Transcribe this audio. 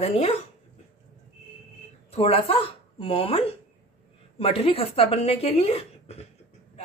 धनिया, थोड़ा सा मोमन मटरी खस्ता बनने के लिए।